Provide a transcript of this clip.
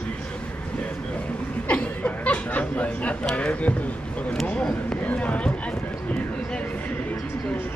I was like, I thought that was just for the room. No, I